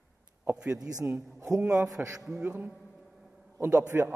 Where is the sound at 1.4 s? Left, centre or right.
Right.